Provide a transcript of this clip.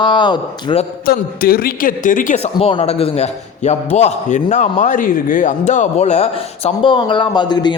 ரத்தம் தெறிக்க தெறிக்க சம்பவம் நடக்குதுங்க. எப்பா என்ன மாதிரி இருக்குது. அந்த போல் சம்பவங்கள்லாம் பார்த்துக்கிட்டிங்கன்னா.